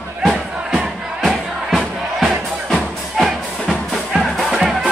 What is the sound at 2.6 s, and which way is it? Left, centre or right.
Music, centre.